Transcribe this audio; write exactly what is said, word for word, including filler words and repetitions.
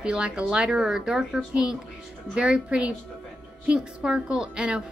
If you like a lighter or a darker pink, very pretty pink sparkle and a